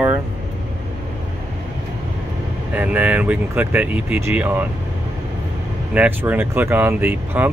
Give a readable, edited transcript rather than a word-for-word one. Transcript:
And then we can click that EPG on. Next, we're going to click on the pump.